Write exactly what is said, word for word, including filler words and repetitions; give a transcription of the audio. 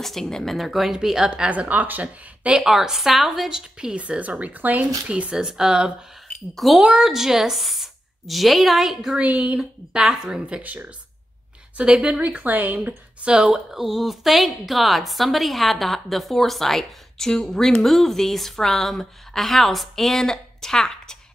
Listing them, and they're going to be up as an auction. They are salvaged pieces or reclaimed pieces of gorgeous jadeite green bathroom fixtures. So they've been reclaimed. So thank God somebody had the, the foresight to remove these from a house intact.